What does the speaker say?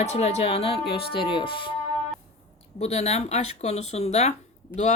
Açılacağını gösteriyor. Bu dönem aşk konusunda dua.